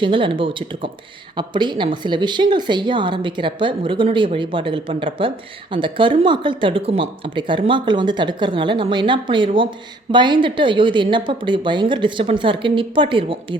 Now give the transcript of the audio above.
விஷயங்கள் அனுபவிச்சுட்ருக்கோம். அப்படி நம்ம சில விஷயங்கள் செய்ய ஆரம்பிக்கிறப்ப, முருகனுடைய வழிபாடுகள் பண்ணுறப்ப அந்த கர்மாக்கள் தடுக்குமாம். அப்படி கர்மாக்கள் வந்து தடுக்கிறதுனால நம்ம என்ன பண்ணிடுவோம், பயந்துட்டு ஐயோ இது என்னப்பா இப்படி பயங்கர டிஸ்டர்பன்ஸாக இருக்குன்னு நிப்பாட்டிடுவோம்.